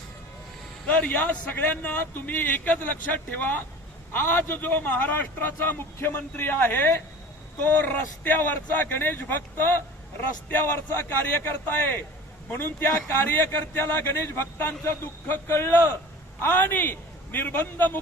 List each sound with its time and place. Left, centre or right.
0.9 s a man's voice: left